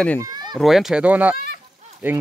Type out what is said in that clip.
Hianin ruai an ṭheh dawn a. Eng.